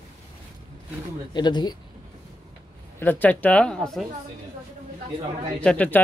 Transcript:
এটা দেখি, এটা চারটা আছে, চারটা।